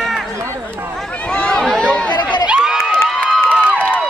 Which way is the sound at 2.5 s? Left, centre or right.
Centre.